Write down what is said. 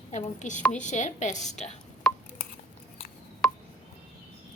এবং কিশমিশের পেস্টটা।